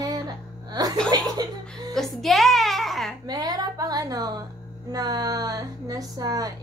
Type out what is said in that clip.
Kusge! Mahirap ang ano, na nasa.